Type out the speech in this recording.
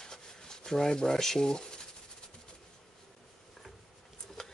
Dry brushing.